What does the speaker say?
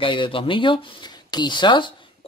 Que hay de tornillos. Quizás.